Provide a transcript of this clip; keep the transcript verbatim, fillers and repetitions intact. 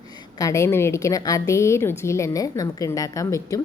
കടയിൽ നിന്ന് മേടിക്കുന്ന അതേ രുചിയിൽ തന്നെ നമുക്ക് ഉണ്ടാക്കാൻ പറ്റും.